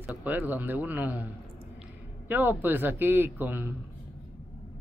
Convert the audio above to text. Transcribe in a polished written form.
Se acuerdan de uno. Yo pues aquí con.